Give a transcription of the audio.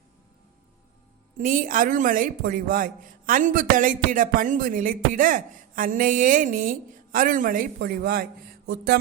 நீ அருள்மழை பொழிவாய். அன்பு தழைத்திட பண்பு நிலைத்திட அன்னையே நீ அருள்மழை பொழிவாய். உத்தம.